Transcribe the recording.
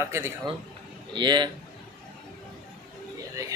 के दिखाऊं, ये देखें।